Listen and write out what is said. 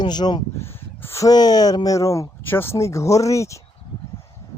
Фермером, часник горить.